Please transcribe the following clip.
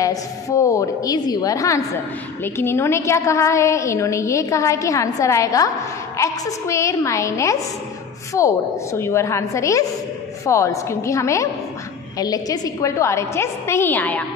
4 is your answer. लेकिन इन्होंने क्या कहा है? इन्होंने ये कहा है कि आंसर आएगा x square minus 4। So your answer is false, क्योंकि हमें LHS equal to RHS नहीं आया।